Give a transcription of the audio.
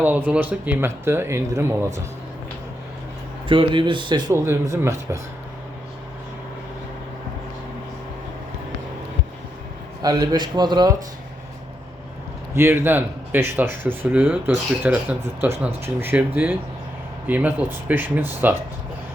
Alıcı olarsa qiymətdə endirim olacaq. Gördüyünüz hissəsi oldu evimizin mətbəxi. 55 kvadrat. Yerdən 5 daş kürsülü, 4 bir tərəfdən cüt daşla tikilmiş evdir. Qiymət 35 min start.